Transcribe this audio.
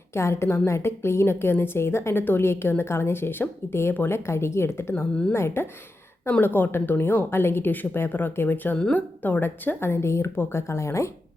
Carrot നന്നായിട്ട് ക്ലീനൊക്കെ ഒന്ന് ചെയ്ത് അതിന്റെ തൊലിയൊക്കെ ഒന്ന് കളഞ്ഞ ശേഷം ഇതേപോലെ കഴുകി എടുത്തിട്ട് നന്നായിട്ട് നമ്മൾ കോട്ടൺ തുണിയോ അല്ലെങ്കിൽ ടിഷ്യൂ പേപ്പറോ ഒക്കെ വെച്ചൊന്ന് തുടച്ച് അതിന്റെ ഈർപ്പമൊക്കെ കളയണേ.